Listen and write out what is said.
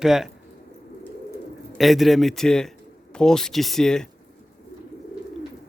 Edremit'i, Poskis'i.